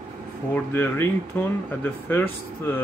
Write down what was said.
For the ringtone, at the first